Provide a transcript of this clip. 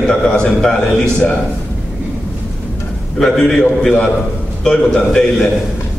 Takaa sen päälle lisää. Hyvät ylioppilaat, toivotan teille